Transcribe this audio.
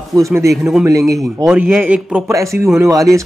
आपको इसमें देखने को मिलेंगे ही। और यह एक प्रॉपर SUV होने वाली है।